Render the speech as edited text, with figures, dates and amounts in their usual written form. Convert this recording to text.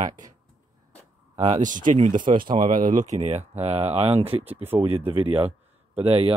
This is genuinely the first time I've had a look in here. I unclipped it before we did the video, but there you